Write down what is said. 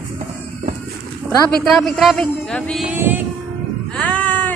Traffic, traffic, traffic. Traffic! Hi!